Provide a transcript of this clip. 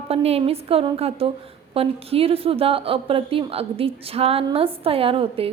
आपण नेहमीच करून खातो, पण खीरसुद्धा अप्रतिम अगदी छानच तयार होते.